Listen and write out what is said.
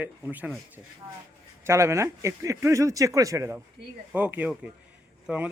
অনুষ্ঠান হচ্ছে, চালাবে না? একটু একটু শুধু চেক করে ছেড়ে দাও। ঠিক আছে। ওকে ওকে। তো আমাদের।